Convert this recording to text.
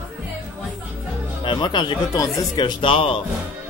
Moi, quand j'écoute ton disque, je dors.